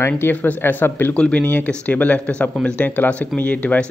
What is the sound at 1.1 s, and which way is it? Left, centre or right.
Speech, centre.